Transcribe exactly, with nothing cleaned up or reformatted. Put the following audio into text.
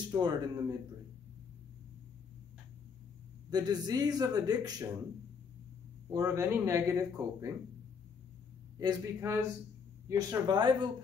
Stored in the midbrain. The disease of addiction, or of any negative coping, is because your survival